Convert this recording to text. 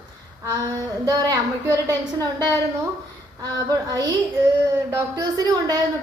എന്താ പറയുക, അമ്മയ്ക്കും ഒരു ടെൻഷൻ ഉണ്ടായിരുന്നു. അപ്പോൾ ഈ ഡോക്ടേഴ്സിനും ഉണ്ടായിരുന്നു.